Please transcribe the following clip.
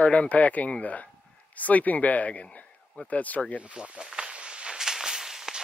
Start unpacking the sleeping bag and let that start getting fluffed up.